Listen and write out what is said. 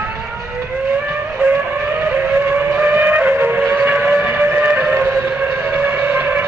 (no speech)